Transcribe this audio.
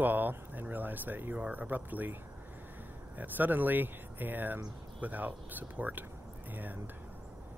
All and realize that you are abruptly and suddenly and without support, and